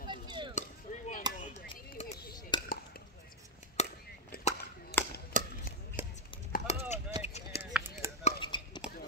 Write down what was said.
3-1-1. Thank you, we appreciate it. Oh, nice.